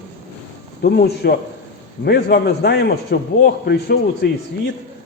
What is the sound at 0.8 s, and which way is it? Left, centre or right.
A man's voice, left.